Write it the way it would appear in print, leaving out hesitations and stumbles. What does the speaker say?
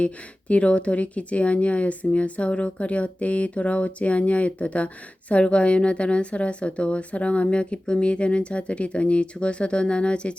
뒤로 돌이키지 아니하였으며 사울의 칼이 헛되이 돌아오지 아니하였도다. 사울과 요나단은 살아서도 사랑하며 기쁨이 되는 자들이더니 죽어서도 나눠지지.